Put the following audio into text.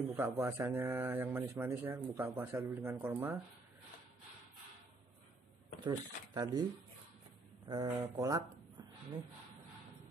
Buka puasanya yang manis-manis ya, buka puasa dulu dengan korma. Terus tadi kolak ini.